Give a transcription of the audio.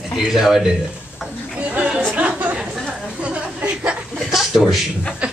And here's how I did it. Extortion.